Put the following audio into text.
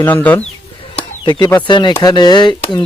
অভিনন্দন। দেখতে পাচ্ছেন এখানে।